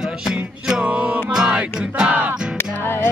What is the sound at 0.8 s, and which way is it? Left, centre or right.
Music, right.